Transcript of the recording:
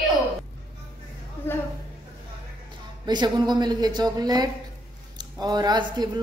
भाई शगुन को मिल गई चॉकलेट। और आज के।